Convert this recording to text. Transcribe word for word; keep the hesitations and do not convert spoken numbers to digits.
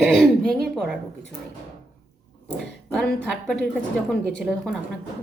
ভেঙে পড়ারও কিছু নেই, কারণ থার্ড পার্টির কাছে যখন গেছিলো তখন আপনাকে।